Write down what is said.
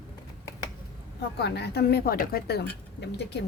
พอก่อนนะ ถ้าไม่พอเดี๋ยวค่อยเติม เดี๋ยวมันจะเค็ม